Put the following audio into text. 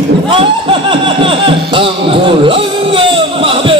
Angku langngan ma'be